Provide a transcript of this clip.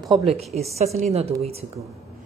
Public is certainly not the way to go.